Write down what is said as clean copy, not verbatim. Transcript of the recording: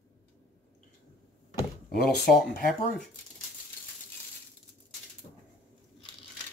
A little salt and pepper.